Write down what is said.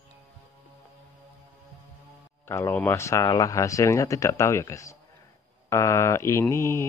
Kalau masalah hasilnya tidak tahu ya guys. Ini.